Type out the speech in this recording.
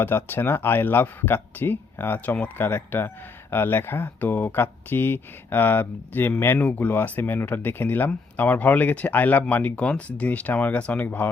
যাচ্ছে না। I love kacchi, চমৎকার একটা লেখা। তো কাচ্চি যে মেনুগুলো আছে মেনুটা দেখে নিলাম, আমার ভালো লেগেছে। I love Manikganj জিনিসটা আমার কাছে অনেক ভালো।